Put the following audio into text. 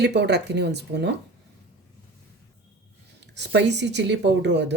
Chilli powder ಹಾಕ್ತೀನಿ ಒಂದು spoon. Spicy chilli powder ಅದು.